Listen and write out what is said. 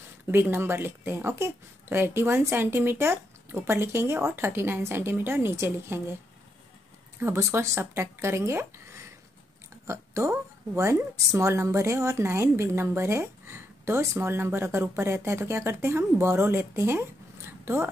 Big number लिखते हैं। Okay, तो 81 सेंटीमीटर ऊपर लिखेंगे और 39 सेंटीमीटर नीचे लिखेंगे। अब उसको सब्ट्रैक्ट करेंगे तो 1 स्मॉल नंबर है और 9 बिग नंबर है, तो स्मॉल नंबर अगर ऊपर रहता है तो क्या करते हैं, हम बोरो लेते हैं। तो